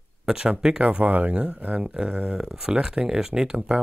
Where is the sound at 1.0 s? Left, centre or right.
Right; by 3.5 s centre.